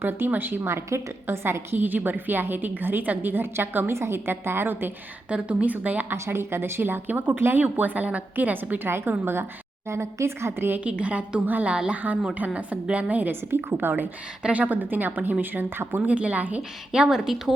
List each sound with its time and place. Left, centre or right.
0.0 s a woman's voice: right
0.9 s a woman's voice: right
5.3 s a woman's voice: right
6.1 s a woman's voice: right
8.9 s a woman's voice: right
9.9 s speech: right
10.8 s a woman's voice: right
13.5 s a woman's voice: right
14.4 s a woman's voice: right
16.0 s a woman's voice: right
16.9 s a woman's voice: centre